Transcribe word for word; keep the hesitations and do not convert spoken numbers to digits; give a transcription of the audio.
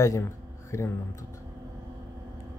Хрен нам тут.